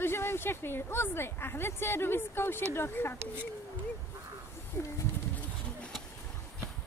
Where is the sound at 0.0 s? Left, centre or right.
Left.